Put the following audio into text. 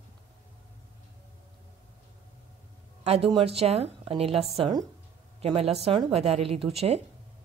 આદુ મરચાં અને લસણ, જેમાં લસણ વધારે લીધું છે.